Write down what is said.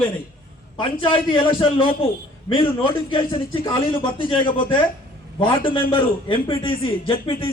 Panchayat election లోపు మీరు notification ఇచ్చి ఖాళీలు భర్తీ చేయకపోతే ward member, MPTC, ZPTC.